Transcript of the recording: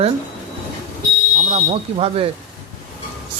আমরা মৌখিকভাবে।